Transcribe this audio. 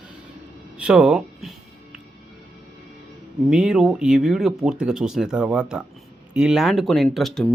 So మీరు ఈ video పూర్తిగా చూసిన తర్వాత ఈ ల్యాండ్ కొనే ఇంట్రెస్ట్.